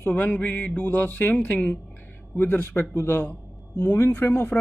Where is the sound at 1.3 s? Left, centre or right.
Left.